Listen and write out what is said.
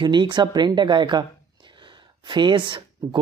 Unique सा print है गाय का, फेस।